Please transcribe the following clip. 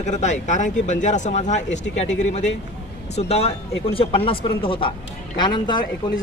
करत आहे, कारण की बंजारा समाज हा ST कॅटेगरीमध्ये सुद्धा 1950पर्यंत होता. त्यानंतर 1900.